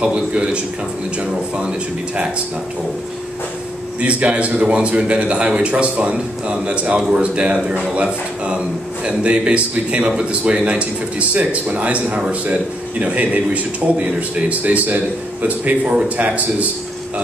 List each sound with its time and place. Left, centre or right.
0.0 s a man's voice: right
4.0 s a man's voice: right